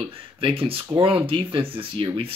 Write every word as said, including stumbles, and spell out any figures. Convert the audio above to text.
They can score on defense this year. We've